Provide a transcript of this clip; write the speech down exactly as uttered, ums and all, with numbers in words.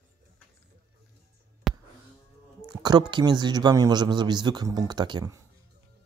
Kropki między liczbami możemy zrobić zwykłym punktakiem.